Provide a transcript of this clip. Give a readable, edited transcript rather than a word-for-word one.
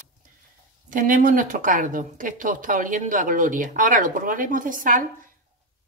Tenemos nuestro caldo, que esto está oliendo a gloria. Ahora lo probaremos de sal.